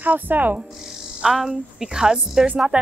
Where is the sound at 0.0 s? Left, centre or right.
Right.